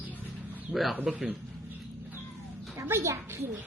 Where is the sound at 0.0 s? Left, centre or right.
Right.